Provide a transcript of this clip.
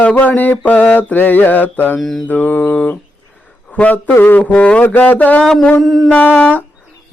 ಪತ್ರೆಯ ತಂದು ಹೊತ್ತು ಹೋಗದ ಮುನ್ನ.